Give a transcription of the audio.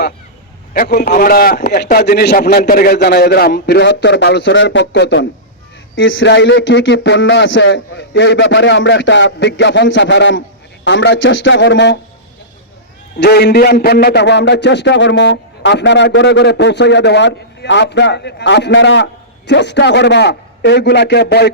এখন আমরা একটা জিনিস আপনাদের কাছে জানাই দিলাম, বৃহত্তর বালুচরের পক্ষতন ইসরায়েলে কি কি পণ্য আছে এই ব্যাপারে আমরা একটা বিজ্ঞাপন ছাপারাম। আমরা চেষ্টা করব যে ইন্ডিয়ান পণ্য থাকবো, আমরা চেষ্টা করব আপনারা ঘরে ঘরে পৌঁছাইয়া দেওয়ার। আপনারা চেষ্টা করবা এইগুলাকে।